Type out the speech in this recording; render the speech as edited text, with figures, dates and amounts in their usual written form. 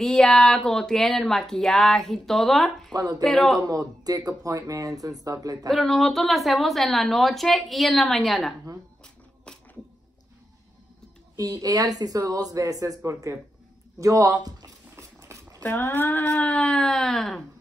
Día, como tienen el maquillaje y todo. Cuando tienen como dick appointments and stuff like that. Pero nosotros lo hacemos en la noche y en la mañana. Y ella se hizo dos veces porque yo. Ah.